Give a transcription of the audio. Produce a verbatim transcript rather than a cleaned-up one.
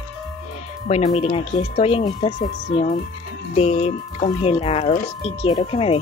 Bueno, miren, aquí estoy en esta sección de congelados y quiero que me dejen